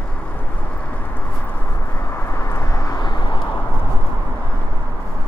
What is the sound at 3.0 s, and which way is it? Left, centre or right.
Vehicle, left.